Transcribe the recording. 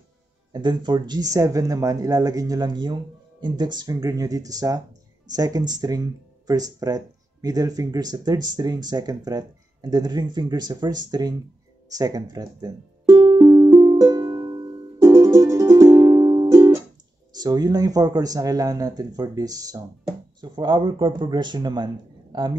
And then for G7 naman, ilalagay nyo lang yung index finger nyo dito sa second string, first fret, middle finger sa third string, second fret, and then ring finger sa first string, second fret din. So yun lang yung 4 chords na kailangan natin for this song. So for our chord progression naman,